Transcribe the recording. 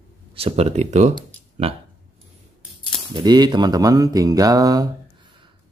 Seperti itu. Nah, jadi teman-teman tinggal